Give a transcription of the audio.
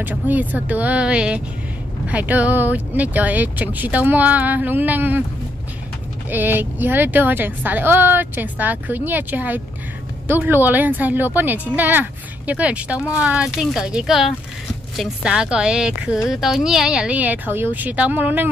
Chẳng có gì sao tôi hãy đâu nên cho chẳng chỉ tao mua lúc năng giờ đây tôi họ chẳng xả đấy, ô chẳng xả cứ nhẹ chỉ hay tú lùa lấy sai lùa bao nhiêu chín đây nè, giờ có chỉ tao mua tiền cỡ gì cơ chẳng xả gọi cứ tao nhẹ vậy đi thầu yêu chỉ tao mua lúc năng.